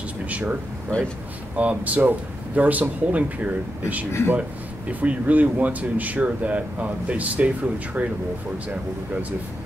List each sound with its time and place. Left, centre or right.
0.3 s speech: right
0.8 s speech: centre
1.6 s speech: right